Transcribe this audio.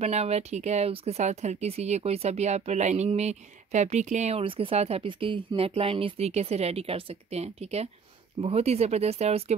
बना हुआ है, ठीक है। उसके साथ हल्की सी ये कोई सा भी आप लाइनिंग में फैब्रिक लें और उसके साथ आप इसकी नेक लाइन इस तरीके से रेडी कर सकते हैं, ठीक है। बहुत ही ज़बरदस्त है। और उसके